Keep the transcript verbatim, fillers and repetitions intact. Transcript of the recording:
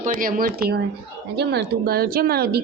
પડે મોટી હોય. આજે મારો તુબારો છે, મારો.